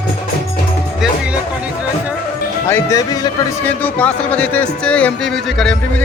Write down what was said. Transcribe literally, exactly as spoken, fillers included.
দেবী electronics রয়েছে। আর এই দেবী electronics কিন্তু পাঁচ সাল যেতে এসছে এমটি মিউজিক। আর এমটি মিউজিক।